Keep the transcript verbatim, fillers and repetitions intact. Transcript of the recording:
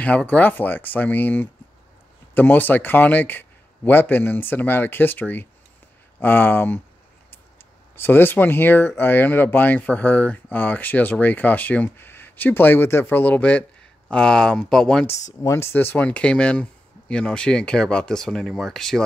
Have a Graflex. I mean, the most iconic weapon in cinematic history. Um, so this one here, I ended up buying for her. Uh, she has a Rey costume. She played with it for a little bit. Um, but once, once this one came in, you know, she didn't care about this one anymore because she liked